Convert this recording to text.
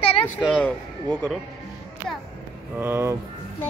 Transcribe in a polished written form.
इसका वो करो।